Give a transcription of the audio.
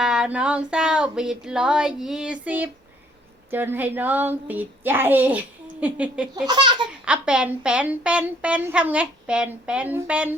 น้องสาวบิด 120 จนให้น้องติดใจ อ่ะ แป่น แป่น แป่น แป่น ทำไง แป่น แป่น แป่น